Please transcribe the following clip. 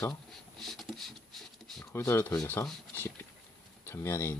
홀더를 돌려서 전면에